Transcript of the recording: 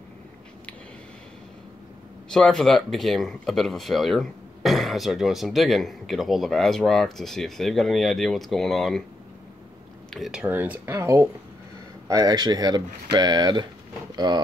So after that became a bit of a failure, I started doing some digging, get a hold of ASRock to see if they've got any idea what's going on. It turns out I actually had a bad